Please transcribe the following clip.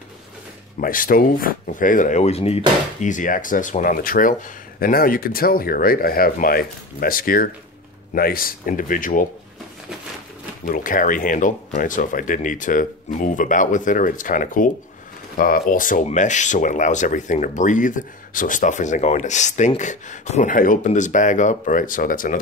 My stove, okay, that I always need easy access when on the trail. And now you can tell here, right? I have my Messgear, nice individual little carry handle, right? So if I did need to move about with it, it's kind of cool. Also mesh, so it allows everything to breathe, so stuff isn't going to stink when I open this bag up, all right? So that's another